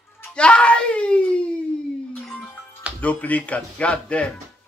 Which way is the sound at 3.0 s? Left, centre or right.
Left.